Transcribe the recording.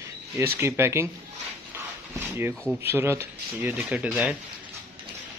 ये इसकी पैकिंग, ये खूबसूरत, ये देखें डिज़ाइन।